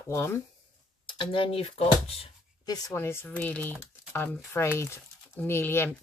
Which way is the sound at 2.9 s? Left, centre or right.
Left.